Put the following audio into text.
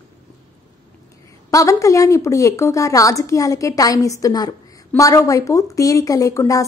పవన్ కళ్యాణ్ ఇప్పుడు ఎక్కువగా రాజకీయాలకే టైం ఇస్తున్నారు. మరోవైపు తీరిక లేకుండా